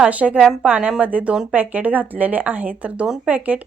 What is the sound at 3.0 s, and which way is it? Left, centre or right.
Speech, centre.